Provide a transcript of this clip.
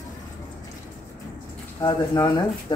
هذا هنا.